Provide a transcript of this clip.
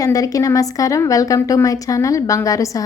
అందరికీ నమస్కారం. Welcome to my channel బంగారు.